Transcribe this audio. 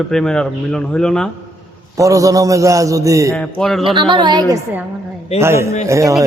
প্রেমের আর মিলন হইল না। পরজন্মে যায় যদি। হ্যাঁ, পরের জন্মে আমার হয়ে গেছে, আমার হয়ে এই জন্মে।